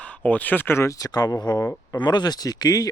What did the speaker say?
От, що скажу цікавого, морозостійкий.